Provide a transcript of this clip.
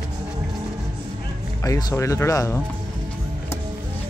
A ir sobre el otro lado.